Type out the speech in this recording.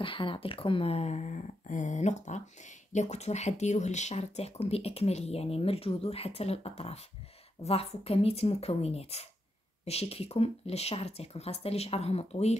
راح نعطيكم نقطة، الا كنتو راح ديروه للشعر تاعكم بأكمله، يعني من الجذور حتى للاطراف، ضاعفوا كمية المكونات باش يكفيكم للشعر تاعكم، خاصة اللي شعرهم طويل.